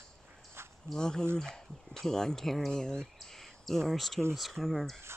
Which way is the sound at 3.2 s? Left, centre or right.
Centre.